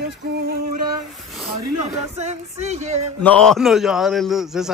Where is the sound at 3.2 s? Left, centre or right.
Centre.